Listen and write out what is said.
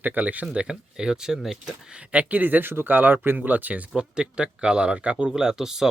একটা কালেকশন দেখেন, এই হচ্ছে নেকটা, একই ডিজাইন, শুধু কালার প্রিন্টগুলো চেঞ্জ, প্রত্যেকটা কালার আর কাপড়গুলো এত সফট।